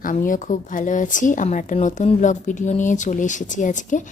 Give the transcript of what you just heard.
আমিও খুব ভালো আছি। আমার একটা নতুন ব্লগ ভিডিও নিয়ে চলে এসেছি আজকে।